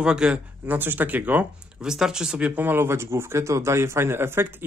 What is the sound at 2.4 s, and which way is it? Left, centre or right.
Speech, right.